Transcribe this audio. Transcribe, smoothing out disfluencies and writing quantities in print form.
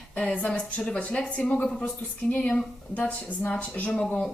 Zamiast przerywać lekcję, mogę po prostu skinieniem dać znać, że mogą.